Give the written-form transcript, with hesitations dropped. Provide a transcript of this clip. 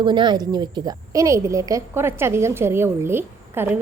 കുന അരിഞ്ഞു വെക്കുക. ഇനി ഇതിലേക്ക് കുറച്ചധികം ചെറിയ ഉള്ളി,